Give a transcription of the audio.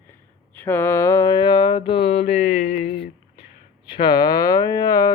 ছায়া দোলে, ছায়া।